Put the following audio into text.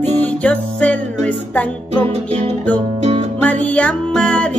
Castillo se lo están comiendo. María, María.